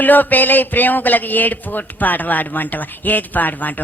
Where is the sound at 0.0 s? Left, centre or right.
Left.